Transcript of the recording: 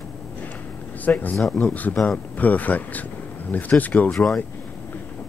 6. And that looks about perfect. And if this goes right,